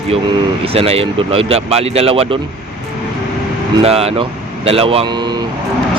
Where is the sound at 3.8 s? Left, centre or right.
Right.